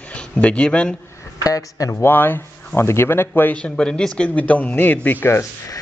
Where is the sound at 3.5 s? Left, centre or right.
Centre.